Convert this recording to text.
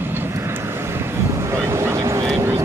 Project Neighbours.